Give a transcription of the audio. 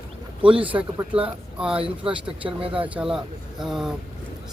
Police శాఖ పట్ల ఆ ఇన్ఫ్రాస్ట్రక్చర్ మీద చాలా.